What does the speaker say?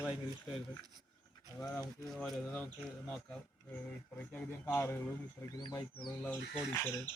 ഭയങ്കര ഇഷ്ടമായിരുന്നു. അപ്പോൾ നമുക്ക് ഓരോന്ന് നമുക്ക് നോക്കാം. ഇത്രയ്ക്കധികം കാറുകളും ഇത്രയ്ക്കധികം ബൈക്കുകളും ഉള്ള ഒരു കോടീശ്വരൻ.